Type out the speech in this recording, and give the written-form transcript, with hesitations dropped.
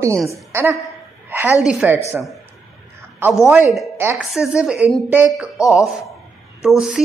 And healthy fats. Avoid excessive intake of processed.